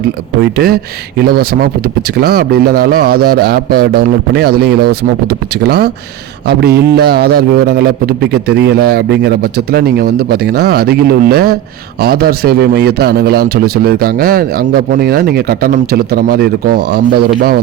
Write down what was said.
போயிட்டு இலவசமாக புதுப்பிச்சுக்கலாம். அப்படி இல்லைனாலும் ஆதார் ஆப்பை டவுன்லோட் பண்ணி அதுலேயும் இலவசமாக புதுப்பிச்சுக்கலாம். அப்படி இல்லை, ஆதார் விவரங்களை புதுப்பிக்க தெரியலை அப்படிங்கிற பட்சத்தில் நீங்கள் வந்து பார்த்தீங்கன்னா அருகில் உள்ள ஆதார் சேவை மையத்தை அணுகலாம்னு சொல்லியிருக்காங்க. அங்கே போனீங்கன்னா நீங்கள் கட்டணம் செலுத்துகிற மாதிரி இருக்கும். 50 ரூபாய்.